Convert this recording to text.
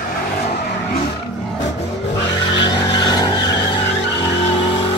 (no speech)